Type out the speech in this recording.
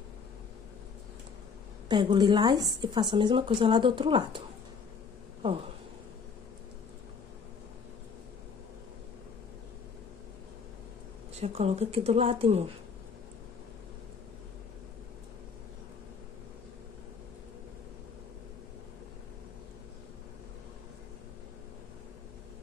Pego o lilás e faço a mesma coisa lá do outro lado. Ó. Já coloco aqui do ladinho.